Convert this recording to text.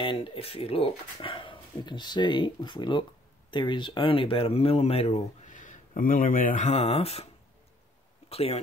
And if you look, you can see, if we look, there is only about a millimetre or a millimetre and a half clearance.